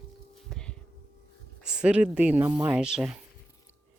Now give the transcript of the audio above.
Середина майже.